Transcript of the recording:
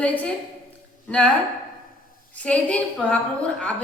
হয়েছে না, সেই দিন মহাপ্রভুর।